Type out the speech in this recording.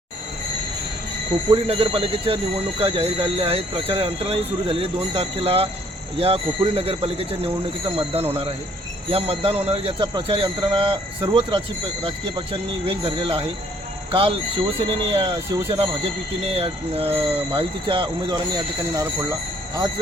खोपोली नगरपालिकेच्या निवडणुका जाहीर झालेल्या आहेत. प्रचार यंत्रणाही सुरू झालेली आहे. 2 तारखेला या खोपोली नगरपालिकेच्या निवडणुकीचं मतदान होणार आहे. या मतदान होणार आहे, याचा प्रचार यंत्रणा सर्वच राजकीय पक्षांनी वेग धरलेला आहे. काल शिवसेनेने, शिवसेना भाजप युतीने महायुतीच्या उमेदवारांनी या ठिकाणी नारळ फोडला. आज.